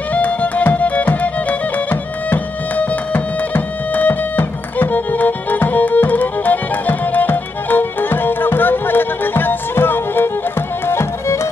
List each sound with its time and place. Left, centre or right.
0.1 s music: left
10.9 s music: left